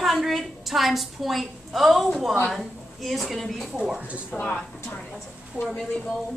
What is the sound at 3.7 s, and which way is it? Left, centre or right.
Speech, centre.